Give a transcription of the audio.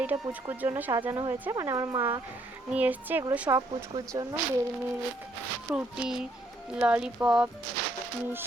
এটা পুচকুর জন্য সাজানো হয়েছে, মানে আমার মা নিয়ে এসছে এগুলো সব পুচকুর জন্য। Dairy milk, Frooti, lollipop,.